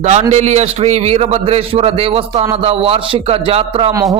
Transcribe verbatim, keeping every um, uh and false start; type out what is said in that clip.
ದಾಂಡೇಲಿಯ ಶ್ರೀ ವೀರಭದ್ರೇಶ್ವರ ದೇವಸ್ಥಾನದ ವಾರ್ಷಿಕ ಜಾತ್ರಾ ಮಹೋ.